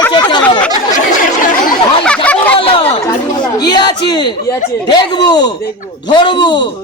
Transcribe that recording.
বল জাদুওয়ালা কি আছে? দেখবো, ধরবো।